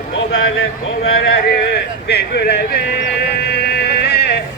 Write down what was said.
கோவல கோவலரு வெகுளவே.